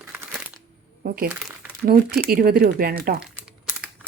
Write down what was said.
Okay, 120 രൂപയാണ് കേട്ടോ.